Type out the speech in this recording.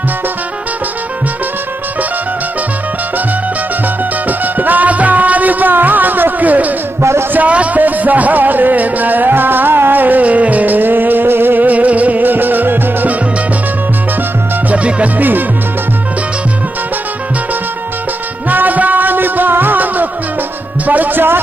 نازانی بانک پرچا تو زہر نیائے۔ جبی کندی۔ نازانی بانک پرچا۔